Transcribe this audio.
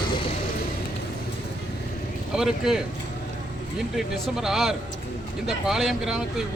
அவருக்கு இன்று டிசம்பர் 6 இந்த பாளையம் கிராமத்தை.